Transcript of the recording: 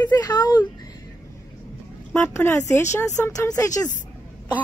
How my pronunciation sometimes I just.